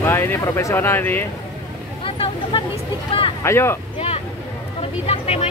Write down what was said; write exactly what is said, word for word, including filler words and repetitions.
Wah, ini profesional ini. Pak, tahun depan bistik, Pak. Ayo. Ya, per bidang temanya.